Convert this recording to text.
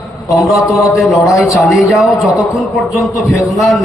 তোমরা তোমাদের লড়াই চালিয়ে যাও যতক্ষণ পর্যন্ত ফিতনা।